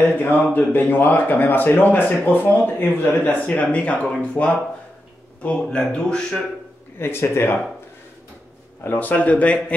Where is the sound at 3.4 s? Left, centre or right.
Centre.